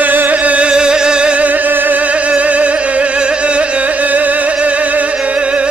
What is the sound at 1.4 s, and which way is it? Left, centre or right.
Music, right.